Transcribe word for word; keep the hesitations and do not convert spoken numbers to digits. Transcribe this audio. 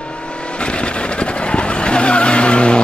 (no speech)